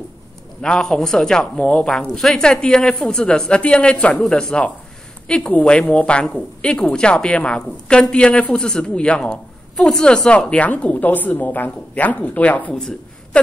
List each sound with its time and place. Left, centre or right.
0.6 s a woman's voice: centre